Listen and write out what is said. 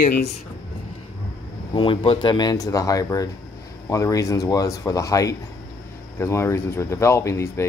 When we put them into the hybrid, one of the reasons was for the height, because one of the reasons we're developing these